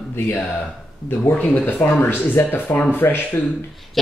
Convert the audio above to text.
The working with the farmers, is that the farm fresh food?